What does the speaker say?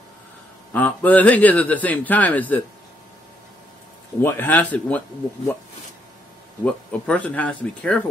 But the thing is, at the same time, is that what a person has to be careful